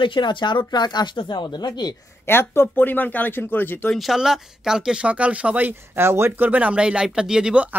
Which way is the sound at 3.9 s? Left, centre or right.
Centre.